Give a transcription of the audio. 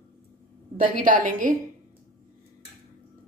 दही डालेंगे।